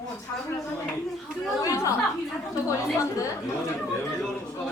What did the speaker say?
5일차. 저거 1차인데.